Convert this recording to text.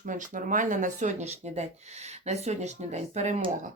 Менш нормальна на сьогоднішній день. На сьогоднішній день перемога.